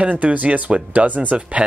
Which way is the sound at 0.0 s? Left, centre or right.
Right.